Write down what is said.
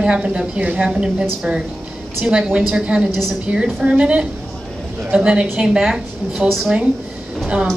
It happened up here. It happened in Pittsburgh. It seemed like winter kind of disappeared for a minute, but then it came back in full swing.